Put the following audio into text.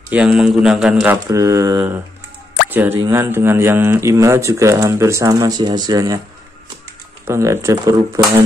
Yang menggunakan kabel jaringan dengan yang email juga hampir sama sih hasilnya, apa nggak ada perubahan.